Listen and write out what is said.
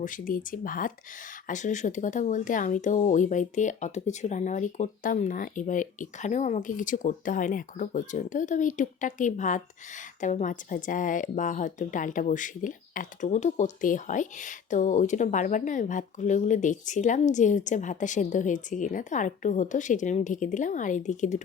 বসিয়ে দিয়েছি ভাত। আসলে সত্যি কথা বলতে আমি তো ওই বাড়িতে অত কিছু রান্নাবাড়ি করতাম না, এবার এখানেও আমাকে কিছু করতে হয় না এখনও পর্যন্ত। তবে এই টুকটাক এই ভাত, তারপর মাছ ভাজা বা হয়তো ডালটা বসিয়ে দিলাম, এতটুকু তো করতেই হয়। তো ওই জন্য বারবার না আমি ভাত খুলে খুলে দেখছিলাম যে হচ্ছে ভাতটা সেদ্ধ হয়েছে কি না, তো আরেকটু হতো, সেই জন্য আমি ঢেকে দিলাম। আর এদিকে দুটো।